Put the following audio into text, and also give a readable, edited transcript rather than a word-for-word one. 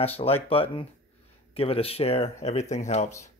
Smash the like button, give it a share, everything helps.